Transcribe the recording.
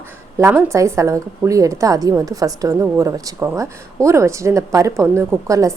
Lemon size அளவுக்கு புளி எடுத்து அதையும் வந்து ஃபஸ்ட்டு வந்து ஊற வச்சுக்கோங்க. ஊற வச்சுட்டு இந்த பருப்பை வந்து குக்கரில்.